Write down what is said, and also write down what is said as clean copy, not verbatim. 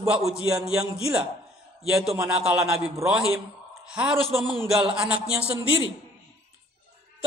Ujian yang gila, yaitu manakala Nabi Ibrahim harus memenggal anaknya sendiri.